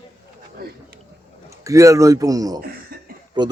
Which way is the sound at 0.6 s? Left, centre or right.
Right.